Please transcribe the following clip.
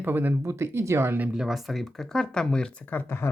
Повинен бути ідеальним для вас, рибка. Карта мир, це карта.